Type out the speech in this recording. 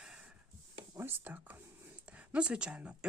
Ось так. Ну, звичайно,